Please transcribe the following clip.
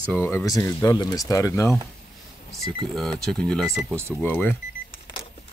So everything is done. Let me start it now. So, check engine light is supposed to go away.